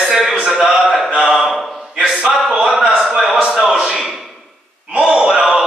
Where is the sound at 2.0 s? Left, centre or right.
Centre.